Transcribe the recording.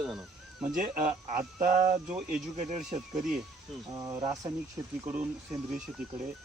जाणार. म्हणजे आता जो एज्युकेटेड शेतकरी आहे, रासायनिक शेतीकडून सेंद्रिय शेतीकडे.